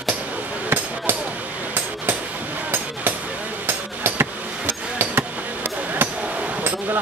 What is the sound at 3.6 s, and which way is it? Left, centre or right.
Hammer, right.